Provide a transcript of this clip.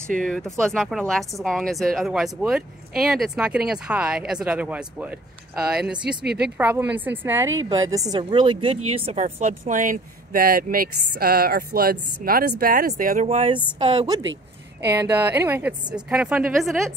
The flood's not going to last as long as it otherwise would, and it's not getting as high as it otherwise would. And this used to be a big problem in Cincinnati, but this is a really good use of our floodplain that makes our floods not as bad as they otherwise would be. And anyway, it's kind of fun to visit it.